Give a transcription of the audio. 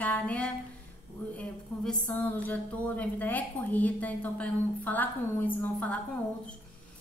Né, conversando o dia todo, minha vida é corrida, então para não falar com uns e não falar com outros.